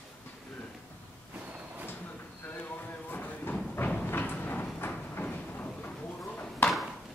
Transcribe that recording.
Yeah. Isn't it Kiaoi? Border?